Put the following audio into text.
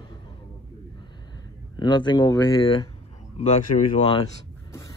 Nothing over here, Black Series wise.